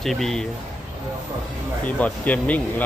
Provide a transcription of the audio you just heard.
RGB คีย์บอร์ด gaming.